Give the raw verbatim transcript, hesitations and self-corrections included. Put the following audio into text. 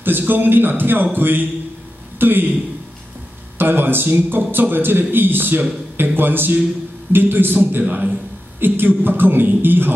就是讲，你若跳开对台湾新国族的这个意识的关心，你对宋德来一九八零年以后。